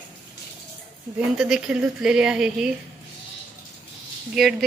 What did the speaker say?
भिंत देखील धुतलेली आहे ही. गेट.